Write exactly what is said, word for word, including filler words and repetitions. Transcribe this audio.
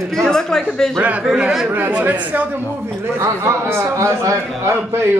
You look like a vision. Brad, Brad, Brad, Let's sell the movie. Let's I, I, I, I, I'll pay you.